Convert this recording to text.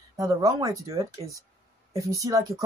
Now the wrong way to do it is if you see like your